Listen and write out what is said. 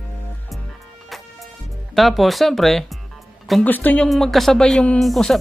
Tapos, siyempre, kung gusto nyong magkasabay yung,